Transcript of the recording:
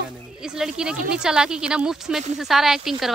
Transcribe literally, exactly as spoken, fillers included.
इस लड़की ने कितनी चालाकी की ना, मुफ्त में तुमसे सारा एक्टिंग करवा।